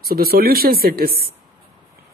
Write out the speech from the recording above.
So the solution set is.